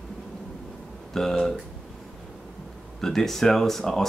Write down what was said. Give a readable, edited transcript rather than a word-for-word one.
The dead cells are all